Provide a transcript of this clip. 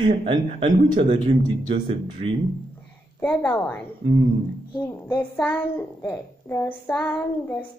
And which other dream did Joseph dream? The other one. The sun, the